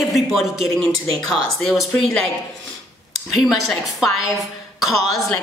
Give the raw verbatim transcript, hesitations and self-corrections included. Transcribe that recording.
Everybody getting into their cars. There was pretty like, pretty much like five cars like.